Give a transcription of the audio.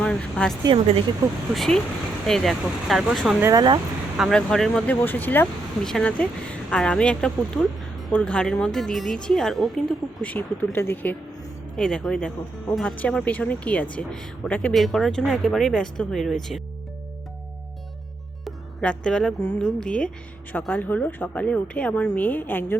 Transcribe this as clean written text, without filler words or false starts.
আমার ভাস্তি আমাকে দেখে খুব খুশি। এই দেখো, তারপর সন্ধেবেলা আমরা ঘরের মধ্যে বসেছিলাম বিছানাতে, আর আমি একটা পুতুল ওর ঘাড়ের মধ্যে দিয়ে দিয়েছি, আর ও কিন্তু খুব খুশি পুতুলটা দেখে। এই দেখো, এই দেখো, ও ভাবছে আমার পেছনে কি আছে, ওটাকে বের করার জন্য একেবারেই ব্যস্ত হয়ে রয়েছে। রাত্রেবেলা ঘুম ধুম দিয়ে সকাল হলো। সকালে উঠে আমার মেয়ে একজন।